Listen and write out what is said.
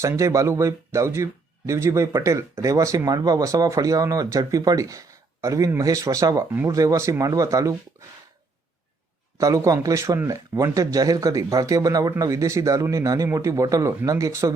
સંજય બાલુભાઈ દેવજીભાઈ પટેલ, રહેવાસી માંડવા વસાવા ફળિયાનો ઝડપી પાડી અરવિંદ મહેશ વસાવા, મૂળ રહેવાસી માંડવા, તાલુકો અંકલેશ્વરને વોન્ટેડ જાહેર કરી ભારતીય બનાવટના વિદેશી દારૂની નાની મોટી બોટલો નંગ 100.